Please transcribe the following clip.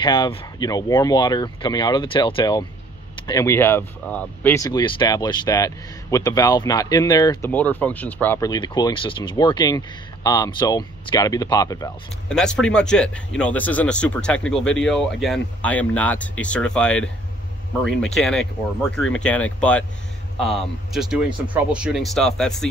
Have, you know, warm water coming out of the Tailtail, and we have basically established that with the valve not in there, the motor functions properly, the cooling system's working. So it's got to be the poppet valve. And that's pretty much it. You know, this isn't a super technical video. Again, I am not a certified marine mechanic or Mercury mechanic, but just doing some troubleshooting stuff. That's the